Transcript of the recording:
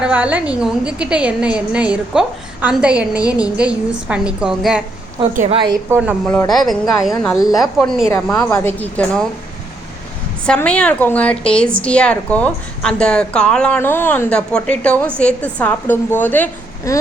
பரவாயில்ல, நீங்கள் உங்ககிட்ட என்ன எண்ணெய் இருக்கோ அந்த எண்ணெயை நீங்கள் யூஸ் பண்ணிக்கோங்க. ஓகேவா? இப்போது நம்மளோட வெங்காயம் நல்லா பொன்னிறமாக வதக்கிக்கணும். செம்மையாக இருக்குங்க, டேஸ்டியாக இருக்கும். அந்த காளானும் அந்த பொட்டேட்டோவும் சேர்த்து சாப்பிடும்போது.